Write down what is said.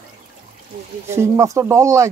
শিং মাছ তো ডর লাগে।